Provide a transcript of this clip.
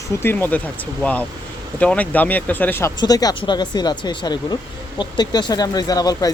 সুতির মধ্যে থাকছে। ওয়াও, এটা অনেক দামি একটা শাড়ি, 700 থেকে 800 টাকা সেল আছে এই শাড়িগুলোর। প্রত্যেকটা শাড়ি আমরা রিজনেবল প্রাইস।